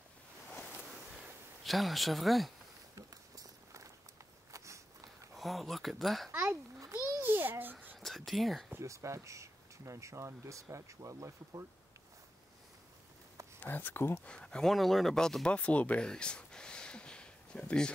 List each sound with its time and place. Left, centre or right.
1.6 s speech: centre
3.0 s walk: right
4.5 s a sound: right
5.3 s speech: centre
6.4 s a sound: right
7.2 s babbling: right
8.0 s speech: centre
8.7 s speech: right
13.6 s speech: left
14.2 s speech: centre